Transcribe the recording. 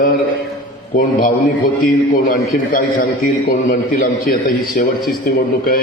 तर कोण भावनिक होतील, कोण आणखीन काही सांगतील, कोण म्हणतील आमची आता ही शेवटचीच निवडणूक आहे.